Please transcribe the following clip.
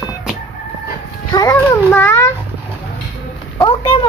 Hello mamma. Okay.